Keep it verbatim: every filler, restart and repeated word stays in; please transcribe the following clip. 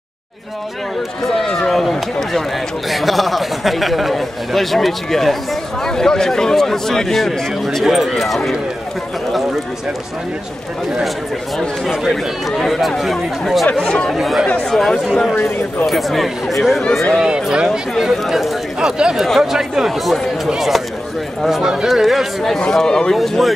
These are all going. Kickers aren't athletes. How you doing, man? Pleasure to meet you guys. Coach, how you doing? Good to see you again. Pretty good. Yeah, I'll be. Oh, definitely. Coach, how you doing? Sorry. There he is. Oh, are we?